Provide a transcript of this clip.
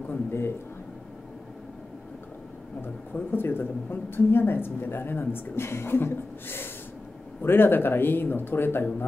んで、なんかもうだからこういうこと言うとでも本当に嫌なやつみたいであれなんですけど、俺らだからいいの撮れたよな。